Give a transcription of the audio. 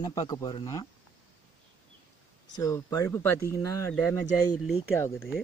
என்ன பார்க்க போகிறோன்னா, ஸோ பழுப்பு பார்த்தீங்கன்னா டேமேஜ் ஆகி லீக் ஆகுது.